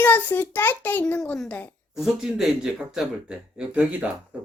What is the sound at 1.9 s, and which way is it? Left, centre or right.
Speech, centre.